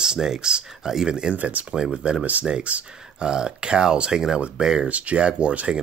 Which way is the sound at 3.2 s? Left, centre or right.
Centre.